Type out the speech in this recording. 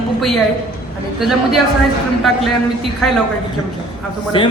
पपई आहे आणि त्याच्यामध्ये असं आईस्क्रीम टाकलंय आणि मी ती खायला काय की चमचा असं मला.